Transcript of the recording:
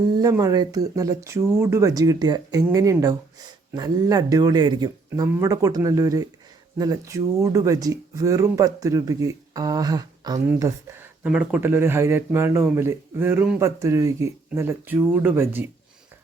നല്ല മഴയത്ത് നല്ല ചൂട് ബജ്ജി കിട്ടിയാൽ എങ്ങനെയുണ്ടാവും? നല്ല അടിപൊളിയായിരിക്കും. നമ്മുടെ കുട്ടനല്ലൂർ നല്ല ചൂട് ബജ്ജി വെറും 10 രൂപയ്ക്ക്. ആഹാ, അന്തസ്. നമ്മുടെ കുട്ടനല്ലൂർ ഹൈലൈറ്റ് മാളിന്റെ മുമ്പിൽ വെറും 10 രൂപയ്ക്ക് നല്ല ചൂട് ബജ്ജി.